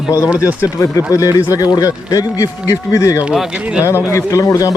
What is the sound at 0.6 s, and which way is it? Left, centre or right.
Speech, left.